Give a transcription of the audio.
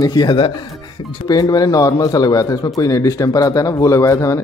नहीं किया था। जो पेंट मैंने नॉर्मल सा लगवाया था, इसमें कोई नहीं डिस्टेम्पर आता है ना वो लगवाया था मैंने।